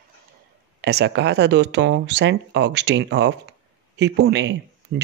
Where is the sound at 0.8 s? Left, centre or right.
Right.